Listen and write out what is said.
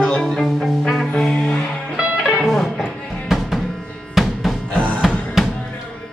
Healthy.